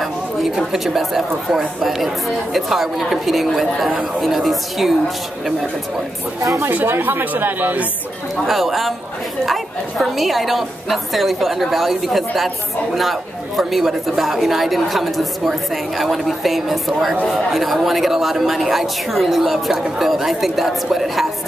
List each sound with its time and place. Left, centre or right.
0.0 s speech: centre
6.6 s speech: right
8.5 s speech: centre